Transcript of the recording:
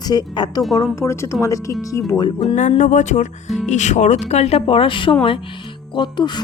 এত গরম পড়েছে তোমাদেরকে কি বলবো। অন্যান্য বছর এই শরৎকালটা পড়ার সময় কত।